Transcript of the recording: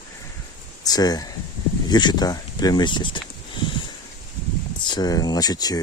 Це гірчита плямистість. Це, значить,